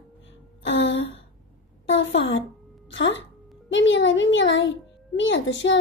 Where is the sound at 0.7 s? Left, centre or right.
Left.